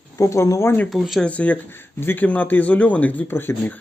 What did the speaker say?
По плануванню виходить, як дві кімнати ізольованих, дві прохідних.